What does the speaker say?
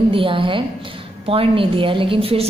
दिया है, पॉइंट नहीं दिया है, लेकिन फिर।